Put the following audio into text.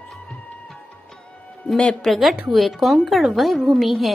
में प्रकट हुए कोंकण वह भूमि है।